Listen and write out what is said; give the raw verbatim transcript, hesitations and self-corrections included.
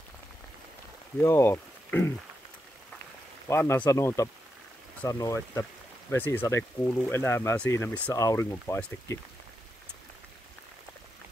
Joo. Vanha sanonta sanoo, että vesisade kuuluu elämään siinä, missä auringonpaistekin.